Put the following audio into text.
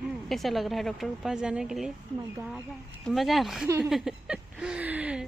कैसा लग रहा है डॉक्टर के पास जाने के लिए? मजा आ रहा है। मजा आ रहा है।